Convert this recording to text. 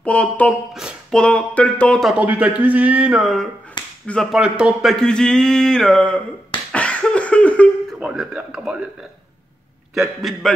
Pendant tel temps, t'as attendu ta cuisine. Tu nous as parlé tant de ta cuisine. Comment je vais faire? Comment je vais faire? 4000 balles.